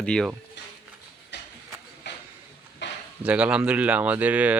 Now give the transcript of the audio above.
দিও। যাক আলহামদুলিল্লাহ, আমাদের।